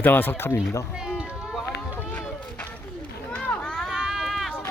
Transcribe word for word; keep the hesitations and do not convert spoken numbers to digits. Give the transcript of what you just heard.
대단한 석탑입니다.